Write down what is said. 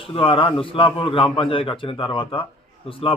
ద్వారా నుస్తులాపూర్ గ్రామ పంచాయతీకి వచ్చిన తర్వాత.